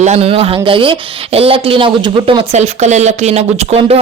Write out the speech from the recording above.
ಎಲ್ಲನೂ. ಹಾಗಾಗಿ ಎಲ್ಲ ಕ್ಲೀನಾಗಿ ಉಜ್ಬಿಟ್ಟು ಮತ್ತು ಸೆಲ್ಫ್ ಕಲ್ಲೆಲ್ಲ ಕ್ಲೀನಾಗಿ ಉಜ್ಕೊಂಡು.